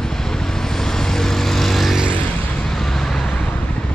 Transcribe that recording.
(no speech)